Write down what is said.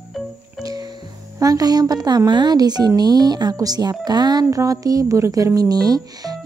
Langkah yang pertama, di sini aku siapkan roti burger mini.